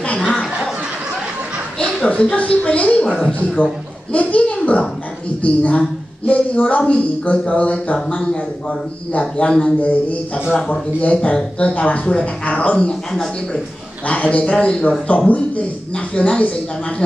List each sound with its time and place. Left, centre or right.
0.2 s snicker: centre
2.0 s speech: left
4.1 s a child's voice: left
8.2 s speech: centre
9.8 s speech: left
14.0 s speech: left